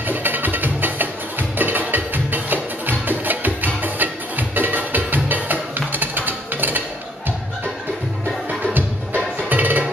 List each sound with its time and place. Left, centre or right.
0.0 s music: right
8.7 s music: right